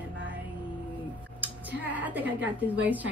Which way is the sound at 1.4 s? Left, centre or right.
Centre.